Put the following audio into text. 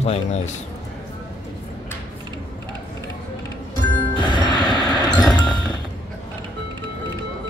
Playing nice.